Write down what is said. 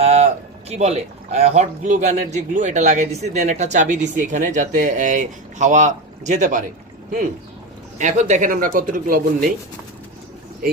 কি বলে hot glue গানের যে গ্লু, এটা লাগাই দিছি। দেন একটা চাবি দিছি এখানে যাতে হাওয়া যেতে পারে। এখন দেখেন আমরা কতটুকু লবণ নেই। এই।